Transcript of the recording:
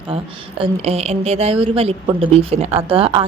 അപ്പോൾ എന്റേതായ ഒരു വലിപ്പമുണ്ട് ബീഫിന്, അത്.